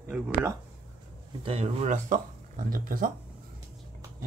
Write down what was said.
열불나? 일단 열불났어? 안 잡혀서?